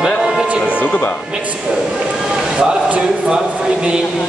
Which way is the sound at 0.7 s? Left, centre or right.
Left.